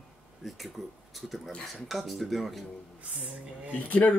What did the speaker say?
一曲作ってもらえませんかっつって電話来て。いきなり。